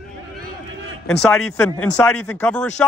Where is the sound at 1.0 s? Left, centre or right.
Centre.